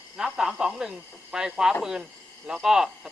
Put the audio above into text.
นับ 3 2 1 ไปคว้าปืน แล้วก็